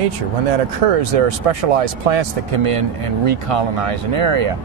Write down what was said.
Nature. When that occurs, there are specialized plants that come in and recolonize an area.